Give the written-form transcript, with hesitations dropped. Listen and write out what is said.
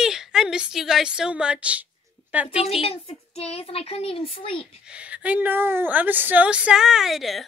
I missed you guys so much. But it's only been 6 days and I couldn't even sleep. I know. I was so sad.